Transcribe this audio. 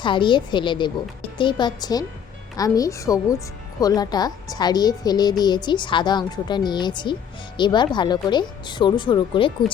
ছাড়িয়ে ফেলে দেব। দেখতেই পাচ্ছেন আমি সবুজ খোলাটা ছাড়িয়ে ফেলে দিয়েছি, সাদা অংশটা নিয়েছি। এবার ভালো করে সরু সরু করে কুচি।